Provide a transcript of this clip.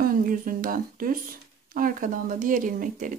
Ön yüzünden düz, arkadan da diğer ilmekleri